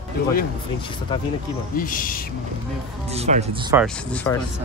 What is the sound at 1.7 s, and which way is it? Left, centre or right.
Speech, centre.